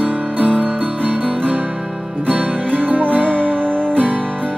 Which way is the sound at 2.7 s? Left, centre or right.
Right.